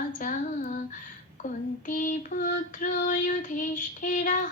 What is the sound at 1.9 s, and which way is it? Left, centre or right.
Child singing, left.